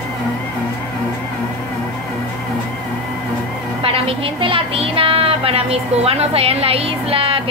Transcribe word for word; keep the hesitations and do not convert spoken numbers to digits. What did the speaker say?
Para mi gente latina, para mis cubanos allá en la isla, que